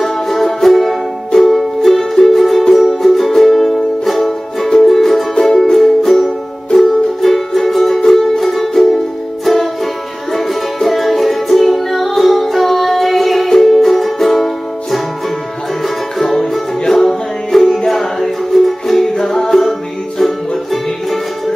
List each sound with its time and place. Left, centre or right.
0.0 s music: centre